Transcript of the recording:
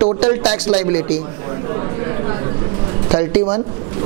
Total tax liability 31.